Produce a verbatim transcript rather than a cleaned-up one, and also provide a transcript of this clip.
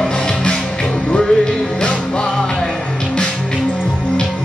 Bring the fire.